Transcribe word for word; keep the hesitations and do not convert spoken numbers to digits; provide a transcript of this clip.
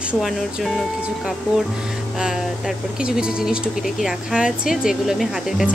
শোয়ানোর জন্য কিছু কাপড়, তারপর কিছু কিছু জিনিস টুকিটাকি রাখা আছে যেগুলো আমি হাতের কাছে।